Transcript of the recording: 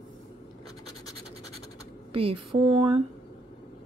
B4.